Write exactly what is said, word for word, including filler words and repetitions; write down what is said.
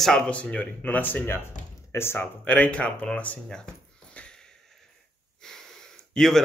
Salvo, signori, non ha segnato. È salvo. Era in campo, non ha segnato. Io ve